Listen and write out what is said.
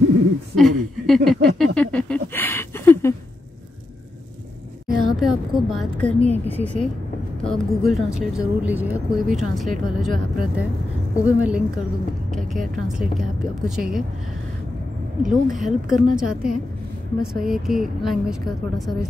Sorry. यहाँ पे आपको बात करनी है किसी से तो आप गूगल ट्रांसलेट ज़रूर लीजिएगा, कोई भी ट्रांसलेट वाला जो ऐप रहता है वो भी मैं लिंक कर दूँगी, क्या क्या ट्रांसलेट के ऐप आपको चाहिए। लोग हेल्प करना चाहते हैं, बस वही है कि लैंग्वेज का थोड़ा सा।